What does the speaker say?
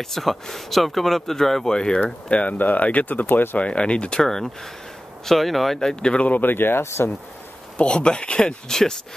So I'm coming up the driveway here, and I get to the place I need to turn. So, you know, I give it a little bit of gas and pull back and just